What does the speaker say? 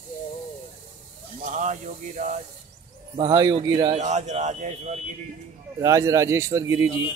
Mahayogi Raj. Mahayogi Raj. Raj Rajeshwar Giri ji. Raj Rajeshwar Giri ji.